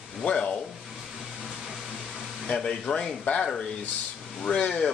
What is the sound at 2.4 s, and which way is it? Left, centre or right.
Speech, left.